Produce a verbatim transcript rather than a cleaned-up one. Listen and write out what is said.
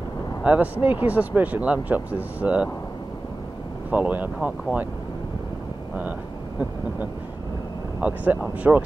I have a sneaky suspicion Lamb Chops is uh, following. I can't quite... Uh, I can see, I'm sure I can.